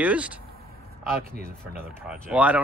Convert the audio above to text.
Used? I can use it for another project. Well, I don't.